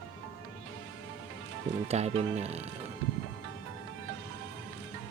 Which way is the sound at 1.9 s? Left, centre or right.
Right.